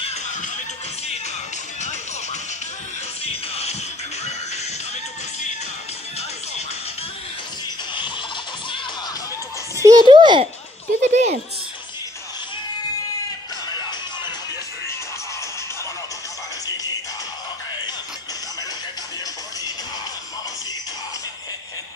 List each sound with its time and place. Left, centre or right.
0.0 s music: left
3.3 s music: left
9.8 s a sound: centre